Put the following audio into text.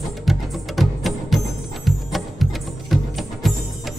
(no speech)